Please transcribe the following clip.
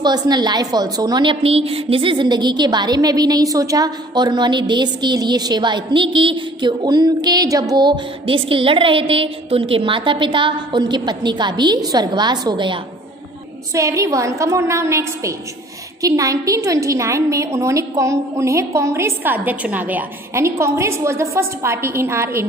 Personal life also. उन्होंने अपनी निजी ज़िंदगी के बारे में भी नहीं सोचा और उन्होंने देश के लिए सेवा इतनी की कि उनके जब वो देश के लिए लड़ रहे थे तो उनके माता पिता, उनकी पत्नी का भी स्वर्गवास हो गया। So everyone come on now next page कि 1929 में उन्होंने उन्हें कांग्रेस का अध्यक्ष चुना गया, यानी Congress was the first party in our India.